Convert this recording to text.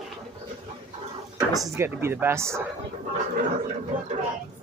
This is going to be the best.